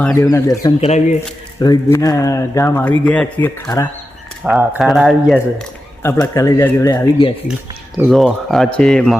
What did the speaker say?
મહાદેવના દર્શન કરાવીએ. રોહિતભાઈના ગામ આવી ગયા છીએ ખારા. હા, ખારા આવી ગયા છે. આપણા કલેજા જોડે આવી ગયા છીએ. તો જો આ છે.